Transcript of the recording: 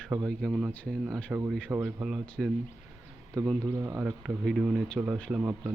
সবাই কেমন আছেন? আশা করি সবাই ভালো আছেন। তো বন্ধুরা, আর একটা ভিডিও নিয়ে চলে আসলাম আপনাদের।